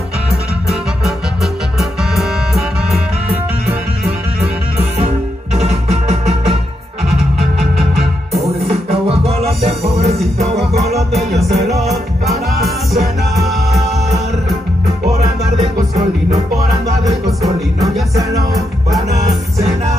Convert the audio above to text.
Pobrecito guajolote, ya se lo van a cenar. Por andar de coscolino, por andar de coscolino, ya se lo van a cenar.